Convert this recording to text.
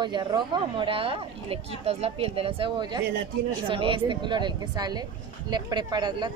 Roja o morada y le quitas la piel de la cebolla y son este color el que sale. Le preparas la